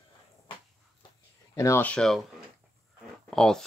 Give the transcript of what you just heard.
And I'll show all